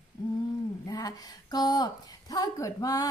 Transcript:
นะคะก็ถ้าเกิดว่า